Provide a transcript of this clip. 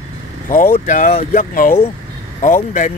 Hỗ trợ giấc ngủ, ổn định.